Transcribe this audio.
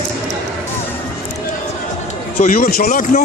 So, Jure Čolak noch.